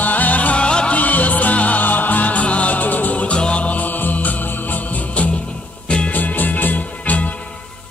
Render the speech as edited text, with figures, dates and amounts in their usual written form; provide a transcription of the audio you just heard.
ហាជាស្រាផ្អែមជូរចត់។